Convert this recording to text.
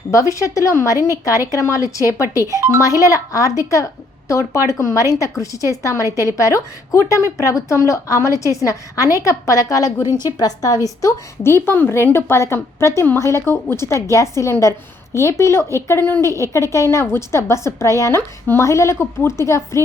భవిష్యత్తులో మరిన్ని కార్యక్రమాలు చేపట్టి మహిళల ఆర్థిక తోడ్పాటుకు మరింత కృషి చేస్తామని తెలిపారు. కూటమి ప్రభుత్వంలో అమలు చేసిన అనేక పథకాల గురించి ప్రస్తావిస్తూ దీపం 2 పథకం, ప్రతి మహిళకు ఉచిత గ్యాస్ సిలిండర్, ఏపీలో ఎక్కడి నుండి ఎక్కడికైనా ఉచిత బస్సు ప్రయాణం, మహిళలకు పూర్తిగా ఫ్రీ.